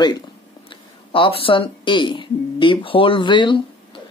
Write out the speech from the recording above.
Drill? Option A, deep hole drill.